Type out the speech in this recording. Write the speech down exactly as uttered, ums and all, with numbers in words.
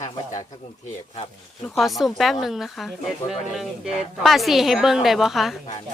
ทางมาจากทางกรุงเทพครับ หนูขอซูมแป๊บหนึ่งนะคะ เจ็ดหนึ่งหนึ่งเจ็ด ป้าสี่ให้เบิ่งได้บ่คะ ผ่าน